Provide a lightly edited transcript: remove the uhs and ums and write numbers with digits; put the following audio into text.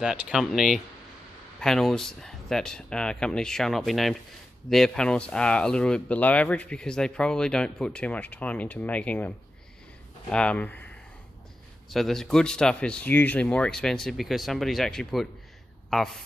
That company panels, that company shall not be named, their panels are a little bit below average because they probably don't put too much time into making them. So the good stuff is usually more expensive because somebody's actually put a